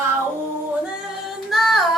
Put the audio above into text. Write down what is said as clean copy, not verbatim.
오는 날.